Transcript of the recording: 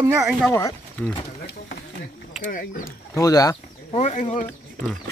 Nhá, anh xong rồi. Ừ. Thôi rồi á? Thôi anh thôi. Ừ.